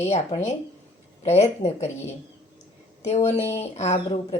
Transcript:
આપણે પ્રયત્ન કરીએ. તેઓને આબરૂ.